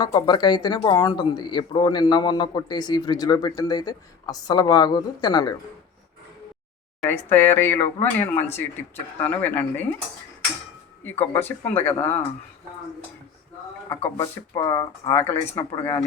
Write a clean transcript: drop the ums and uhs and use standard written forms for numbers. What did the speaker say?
కొబ్బరికాయ అయితేనే బాగుంటుంది. ఎప్పుడో నిన్న మొన్న కొట్టేసి ఫ్రిడ్జ్లో పెట్టింది అయితే అస్సలు బాగోదు, తినలేము. రైస్ తయారయ్యే లోపల నేను మంచి టిప్ చెప్తాను, వినండి. ఈ కొబ్బరి చిప్ప ఉంది కదా, ఆ కొబ్బరి చిప్ప ఆకలేసినప్పుడు కానీ.